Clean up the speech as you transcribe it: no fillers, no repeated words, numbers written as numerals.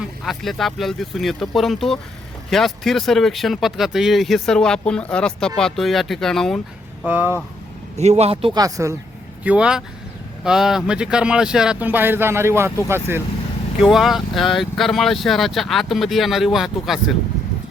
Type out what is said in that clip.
असल्याचं आपल्याला दिसून येतं. परंतु ह्या स्थिर सर्वेक्षण पथकाचं हे सर्व आपण रस्ता पाहतो, या ठिकाणाहून ही वाहतूक असेल किंवा म्हणजे करमाळा शहरातून बाहेर जाणारी वाहतूक असेल किंवा करमाळा शहराच्या आतमध्ये येणारी वाहतूक असेल.